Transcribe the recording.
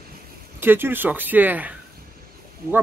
Qui est une sorcière.